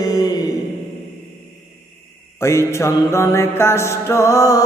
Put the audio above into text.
ওই চন্দন কাষ্ঠ।